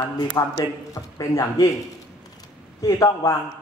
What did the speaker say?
มีความเป็นอย่างยิ่ง ที่ต้องวาง